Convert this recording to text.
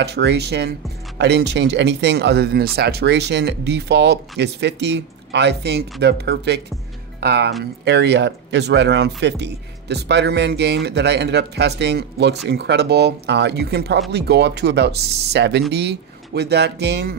Saturation, I didn't change anything other than the saturation. Default is 50. I think the perfect area is right around 50. The Spider-Man game that I ended up testing looks incredible. You can probably go up to about 70 with that game.